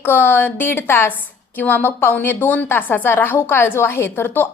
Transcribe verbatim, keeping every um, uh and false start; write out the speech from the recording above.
दीड तास किंवा मग पावणे दोन तासाचा राहू काळ जो आहे तर तो.